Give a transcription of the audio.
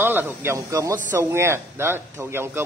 Nó là thuộc dòng Komatsu nha. Đó, thuộc dòng.